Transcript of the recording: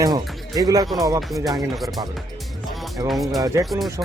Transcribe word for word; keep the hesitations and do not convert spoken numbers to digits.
স্নেহ, এগুলার কোনো অভাব তুমি জাহাঙ্গীরনগরে পাবে না। এবং যে কোনো।